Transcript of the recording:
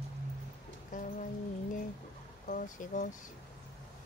かわいいね。ゴシゴシ。